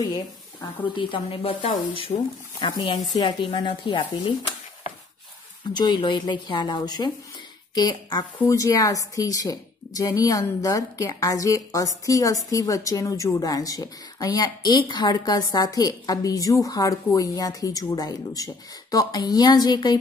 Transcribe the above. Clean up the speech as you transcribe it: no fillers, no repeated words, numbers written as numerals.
જોઈએ, આકૃતિ તમને બતાવું છું, આપણી એનસીઈઆરટીમાં નથી આપેલી, જોઈ લો એટલે ખ્યાલ આવશે કે આખું જે આ અસ્થિ છે જેની અંદર કે આ જે અસ્થિ અસ્થિ વચ્ચેનું જોડાણ છે, અહીંયા એક હાડકા સાથે આ બીજું હાડકું અહીંયાથી જોડાયેલું છે. તો અહીંયા જે કંઈ